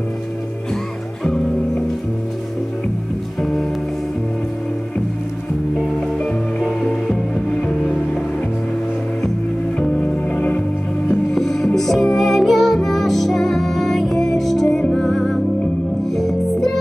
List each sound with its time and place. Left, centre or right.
6.6 s music: centre
9.8 s music: centre
11.3 s music: centre